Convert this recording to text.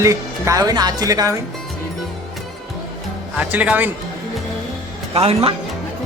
काय होईन आचुले? काय होईन आचुले? काय होईन? काय होईन मा?